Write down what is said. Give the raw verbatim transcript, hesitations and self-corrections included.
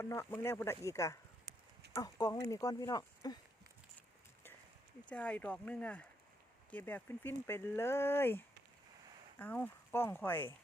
เนาะเบิ่งแน่พุ่นละอีกอ่ะ เอากองไว้นี่ก่อนพี่น้อง นี่จ้าอีกดอกหนึงอ่ะ เก็บแบบฟินๆไปเลย เอากล้องข่อย